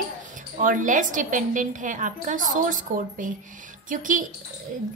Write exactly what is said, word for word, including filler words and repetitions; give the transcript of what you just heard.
और less dependent है आपका सोर्स कोड पे, क्योंकि।